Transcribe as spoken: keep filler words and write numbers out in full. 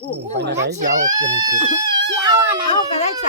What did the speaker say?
ไปไหนเดี๋ยวขึ้นขึ้น สิเอาอะไร เอาก็ได้.